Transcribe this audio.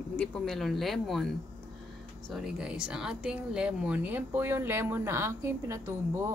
Hindi po melon, lemon. Sorry guys. Ang ating lemon. Yan po yung lemon na aking pinatubo.